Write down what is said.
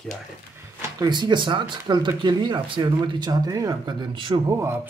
किया है। तो इसी के साथ कल तक के लिए आपसे अनुमति चाहते हैं। आपका दिन शुभ हो, आप।